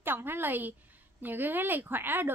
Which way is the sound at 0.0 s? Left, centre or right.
Right.